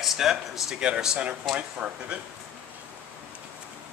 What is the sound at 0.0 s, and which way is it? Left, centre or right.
Speech, centre.